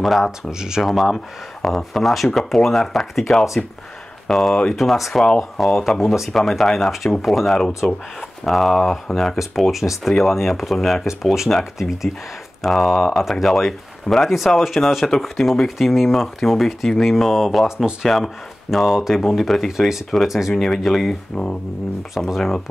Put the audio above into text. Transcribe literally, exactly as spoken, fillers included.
Rád, že ho mám. Tá nášivka Polenar Tactical si je tu na schvál, tá bunda si pamätá aj návštevu Polenárovcov a nejaké spoločné strieľanie a potom nejaké spoločné aktivity a, a tak ďalej. Vrátim sa ale ešte na začiatok k tým objektívnym, k tým objektívnym vlastnostiam tej bundy pre tých, ktorí si tú recenziu nevideli. No, samozrejme.